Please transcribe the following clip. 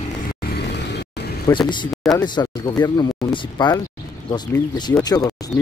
Pues felicidades al gobierno municipal 2018-2020.